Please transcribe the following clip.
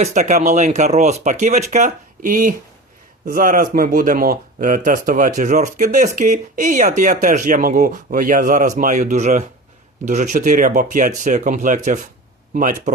Ось така маленька розпаківочка. І зараз ми будемо тестувати жорсткі диски. І я теж я зараз маю дуже, дуже 4 або 5 комплектів мать.